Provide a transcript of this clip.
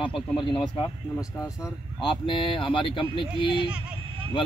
रामपाल तोमर जी नमस्कार। नमस्कार सर। आपने हमारी कंपनी की